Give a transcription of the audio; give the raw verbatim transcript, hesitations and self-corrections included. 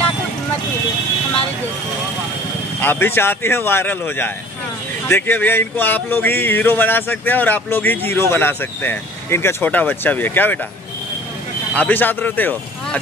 को हिम्मत मिली हमारे देश में। आप भी चाहती हैं वायरल हो जाए। हाँ। देखिए भैया, इनको आप लोग ही हीरो बना सकते हैं और आप लोग ही जीरो बना सकते हैं। इनका छोटा बच्चा भी है। क्या बेटा, आप भी साथ रहते हो?